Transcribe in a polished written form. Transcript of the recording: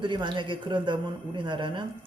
만약에 그런다면 우리나라는.